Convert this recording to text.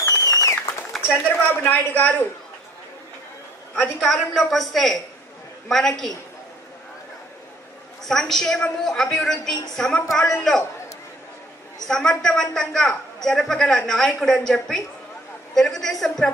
చంద్రబాబు నాయుడు గారు అధికారంలోకి వస్తే మనకి సంక్షేమము, అభివృద్ధి సమపాళుల్లో సమర్థవంతంగా జరపగల నాయకుడు అని చెప్పి తెలుగుదేశం.